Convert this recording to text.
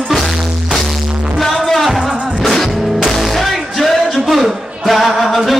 Can't judge a book by the